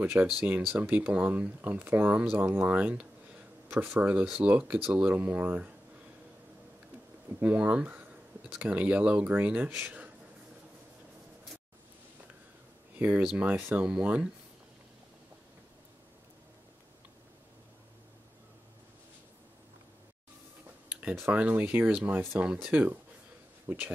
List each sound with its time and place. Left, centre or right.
0.0 s speech: right
7.3 s speech: centre
9.8 s a sound: centre
12.9 s speech: right
13.8 s speech: centre
21.3 s speech: centre
22.4 s speech: centre